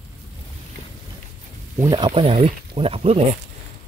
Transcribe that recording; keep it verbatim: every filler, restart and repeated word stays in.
Ui nó ọc cái này, ui nó ọc nước nè.